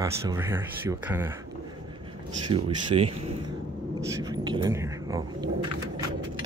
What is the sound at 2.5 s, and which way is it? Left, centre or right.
Speech, centre.